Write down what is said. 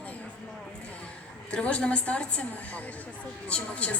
Тривожними старцями чи мовчазними?